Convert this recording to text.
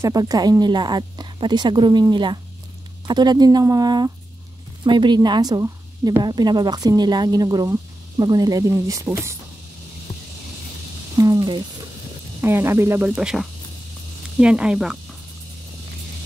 Sa pagkain nila at pati sa grooming nila. Katulad din ng mga may breed na aso, 'di ba? Pinababaksin nila, ginugroom bago nila dinidispose. Ayan guys. Ayan, available pa siya. Yan, iBack.